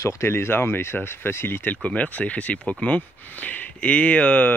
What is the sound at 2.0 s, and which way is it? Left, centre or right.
Speech, left.